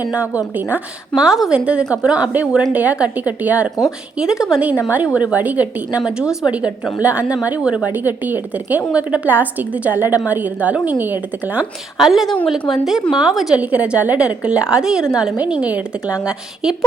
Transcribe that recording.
என்ன ஆகும் அப்படின்னா மாவு வெந்ததுக்கப்புறம் அப்படியே உருண்டையாக கட்டி கட்டியாக இருக்கும். இதுக்கு வந்து இந்த மாதிரி ஒரு வடிகட்டி, நம்ம ஜூஸ் வடிகட்டுறோம்ல அந்த மாதிரி ஒரு வடிகட்டி எடுத்திருக்கேன். உங்ககிட்ட பிளாஸ்டிக் ஜல்லடை மாதிரி இருந்தாலும் நீங்கள் எடுத்துக்கலாம். அல்லது உங்களுக்கு வந்து மாவு ஜலிக்கிற ஜல்லடை இருக்குல்ல அது இருந்தாலுமே நீங்கள் எடுத்துக்கலாங்க. இப்போ